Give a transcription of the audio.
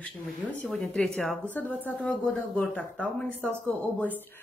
Сегодня дню, сегодня 3 августа 2020 года, город Актау, Мангистауская область.